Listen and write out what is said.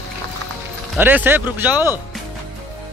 अरे सेफ रुक जाओ।